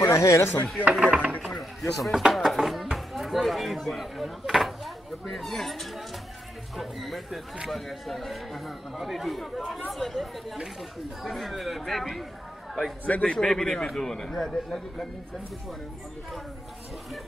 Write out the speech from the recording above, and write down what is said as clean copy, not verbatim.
On the head, that's some. That's some. Real easy. How they do it? Baby. Like since they baby, they been doing that. Yeah, let me get you on the corner.